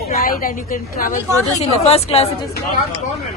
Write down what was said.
Flight and you can travel through this in the first class. It is.